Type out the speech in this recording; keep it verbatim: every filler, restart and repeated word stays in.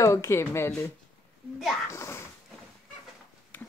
Okay, Malle. Ja.